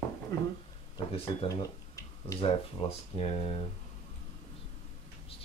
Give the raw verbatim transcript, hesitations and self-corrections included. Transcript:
Mm-hmm. Tak jestli ten zev vlastně.